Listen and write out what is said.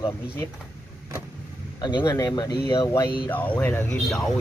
Gồm phí ship. Những anh em mà đi quay độ hay là ghim độ.